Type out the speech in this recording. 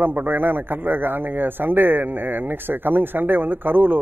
பண்ணுறோம். ஏன்னா எனக்கு அன்றைக்கி Sunday, next coming Sunday வந்து கரூரில்.